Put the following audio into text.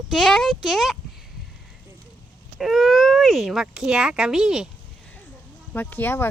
เก๋เก๋ เอ้ยบักเขียกะมี บักเขียบัก